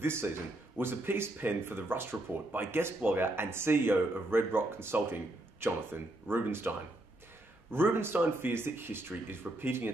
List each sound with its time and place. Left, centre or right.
0.0 s speech: right
7.7 s speech: right